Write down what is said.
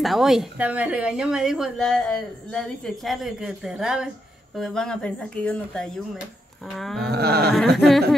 Hasta hoy. Hasta me regañó, me dijo, le ha dicho Charlie que te rabes, porque van a pensar que yo no te ayume. Ah.